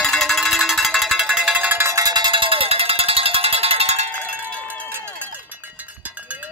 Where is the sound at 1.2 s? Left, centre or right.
Centre.